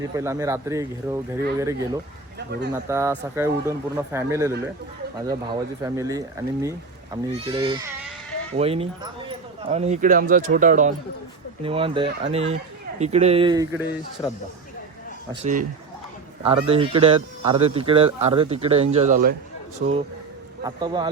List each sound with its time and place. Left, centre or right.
0.0 s a man's voice: centre
15.3 s a man's voice: right
20.7 s speech: centre